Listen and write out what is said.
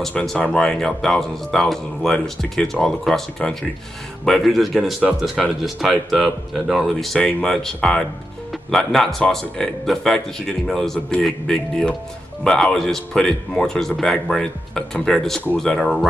Spend time writing out thousands and thousands of letters to kids all across the country. But if you're just getting stuff that's kind of just typed up that don't really say much, I'd like not toss it. The fact that you're getting mail is a big, big deal. But I would just put it more towards the back burner compared to schools that are